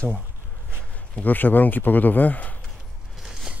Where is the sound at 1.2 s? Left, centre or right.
Left.